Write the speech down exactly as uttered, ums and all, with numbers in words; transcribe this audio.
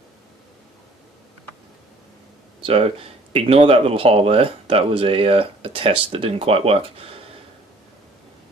So ignore that little hole there. That was a, uh, a test that didn't quite work.